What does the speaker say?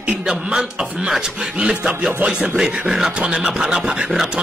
In the month of March, lift up your voice and pray.